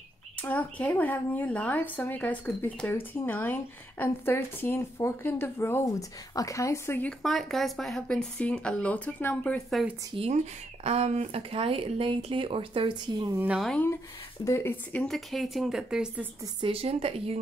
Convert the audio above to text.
Okay, we have new life. Some of you guys could be 39 and 13, fork in the road. Okay, so you guys might have been seeing a lot of number 13, okay, lately, or 39. It's indicating that there's this decision that you